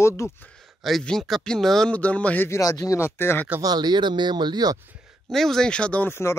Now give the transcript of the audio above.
Aí vim capinando, dando uma reviradinha na terra cavaleira mesmo ali, ó. Nem usei enxadão no final.